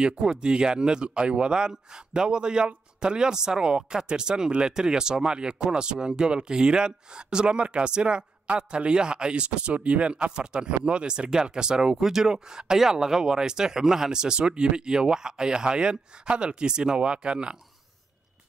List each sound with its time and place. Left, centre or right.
0.0 s speech: centre